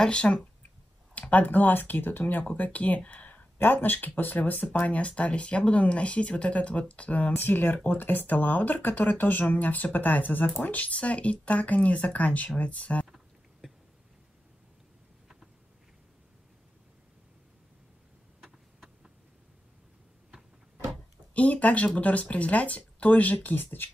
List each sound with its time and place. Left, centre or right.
0.0 s speech: left
1.1 s speech: left
3.1 s a sound: left
3.5 s speech: left
7.3 s speech: left
18.4 s a sound: centre
21.3 s speech: left